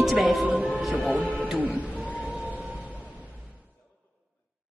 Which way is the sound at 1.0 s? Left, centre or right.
Right.